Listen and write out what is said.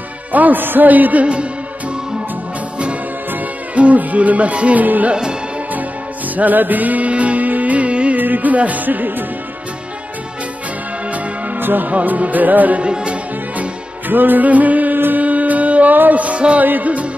Alsaydım bu zülmətinlə sənə bir günəşli cahan verərdim. Könlümü alsaydım.